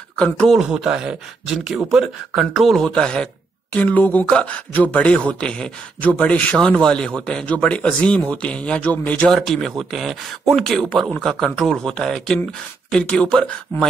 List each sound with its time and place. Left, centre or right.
0.2 s a man's voice: centre
0.6 s a man's voice: centre
9.3 s a man's voice: centre